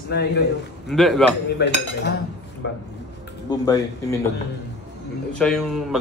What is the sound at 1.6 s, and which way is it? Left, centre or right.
Speech, left.